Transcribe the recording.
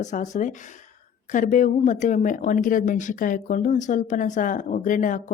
ಸಾಸಿವೆ, ಕರಿಬೇವು ಮತ್ತು ಒಣಗಿರೋದು ಮೆಣಸಿನ್ಕಾಯಿ ಹಾಕ್ಕೊಂಡು ಒಂದು ಸ್ವಲ್ಪ ನಾನು ಒಗ್ಗರಣೆ ಹಾಕ್ಕೊಂಡು.